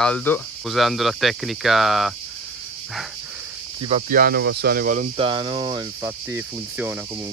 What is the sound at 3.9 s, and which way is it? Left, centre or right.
Speech, right.